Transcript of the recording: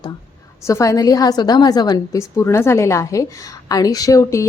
So finally हा सुद्धा माझा वन पीस पूर्ण झालेला आहे आणि शेवटी.